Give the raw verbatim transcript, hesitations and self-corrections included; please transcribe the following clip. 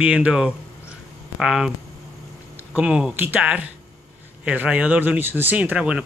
Viendo uh, cómo quitar el radiador de un Nissan Sentra. Bueno,